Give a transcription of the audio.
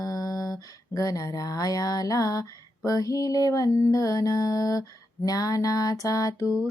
गणरायाला पहिले वंदन. ज्ञानाचा तू.